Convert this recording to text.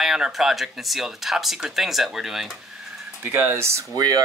On our project and see all the top secret things that we're doing, because we